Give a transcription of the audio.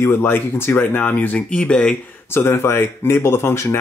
You would like. You can see right now I'm using eBay. So then if I enable the function now,